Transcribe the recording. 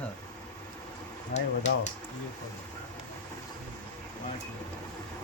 હા, એ વધાવો.